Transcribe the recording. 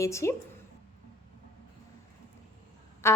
নিয়েছি।